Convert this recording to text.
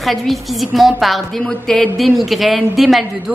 Traduit physiquement par des maux de tête, des migraines, des mal de dos.